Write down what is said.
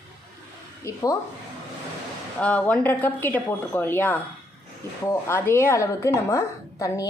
இப்போது 1.5 கப் கிட்ட போட்டிருக்கோம் இல்லையா? இப்போது அதே அளவுக்கு நம்ம தண்ணியை.